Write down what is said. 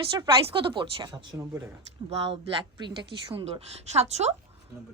ড্রেসটার প্রাইস কত পড়ছে? 790 টাকা। ওয়াও, ব্ল্যাক প্রিন্টটা কি সুন্দর। 700।